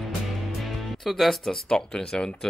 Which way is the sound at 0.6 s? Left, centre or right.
Centre.